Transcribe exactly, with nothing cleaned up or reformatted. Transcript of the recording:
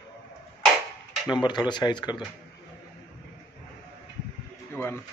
Number थोड़ा size कर दो। वन।